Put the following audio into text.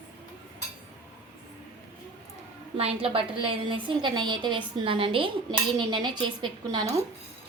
మా ఇంట్లో బటర్ లేదనేసి ఇంకా నెయ్యి అయితే వేస్తున్నానండి. నెయ్యి నిన్ననే చేసి పెట్టుకున్నాను.